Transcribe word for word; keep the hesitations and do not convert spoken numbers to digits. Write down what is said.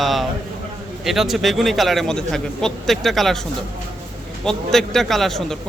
এটা হচ্ছে বেগুনি কালারের মধ্যে থাকবে। প্রত্যেকটা কালার সুন্দর, প্রত্যেকটা কালার সুন্দর।